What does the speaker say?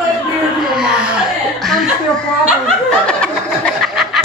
Beautiful, Mama. I'm still problem.